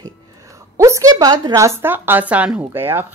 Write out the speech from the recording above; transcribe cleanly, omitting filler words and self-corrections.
उसके बाद रास्ता आसान हो गया।